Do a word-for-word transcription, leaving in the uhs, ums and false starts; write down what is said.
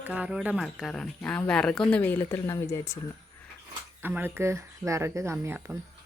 മഴക്കാറോടെ മഴക്കാറാണ്. ഞാൻ വിറകൊന്ന് വെയിലത്തിടണം വിചാരിച്ചിരുന്നു. നമ്മൾക്ക് വിറക് കമ്മിയാണ്. അപ്പം.